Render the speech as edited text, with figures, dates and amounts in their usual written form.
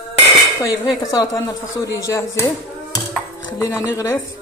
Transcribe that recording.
طيب هيك صارت عندنا الفاصوليا جاهزة، خلينا نغرف.